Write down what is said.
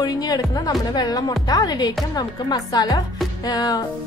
ഒഴിഞ്ഞു കിടക്കുന്ന നമ്മുടെ വെള്ള മുട്ട അതിലേക്ക് നമുക്ക് മസാല.